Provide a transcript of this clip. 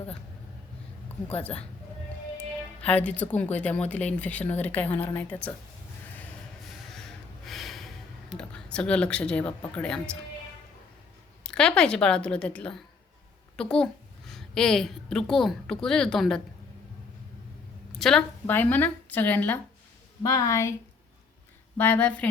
बघा कुंकवाचा, हळदीचं कुंकू आहे, त्यामुळे तिला इन्फेक्शन वगैरे काय होणार नाही त्याचं. बघा, सगळं लक्ष जय बाप्पाकडे आमचं. काय पाहिजे बाळा तुला त्यातलं? टुकू, ए रुकू, टुकू दे तोंडात. चला बाय म्हणा सगळ्यांना. Bye bye bye friend.